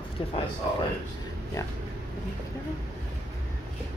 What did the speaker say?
To 5. That's all I understood. Yeah. Thank you.